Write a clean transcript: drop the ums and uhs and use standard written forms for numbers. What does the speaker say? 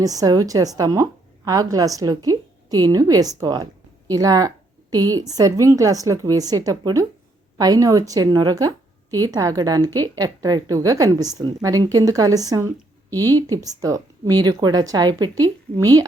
Serve చేస్తామో ఆ గ్లాసులోకి టీను వేసుకోవాలి. ఇలా టీ సర్వింగ్ గ్లాసులోకి వేసేటప్పుడు పైన వచ్చే నొరగ టీ తాగడానికి అట్రాక్టివ్గా కనిపిస్తుంది. మరి ఇంకెందుకు ఆలస్యం, ఈ టిప్స్తో మీరు కూడా చాయ్ పెట్టి మీ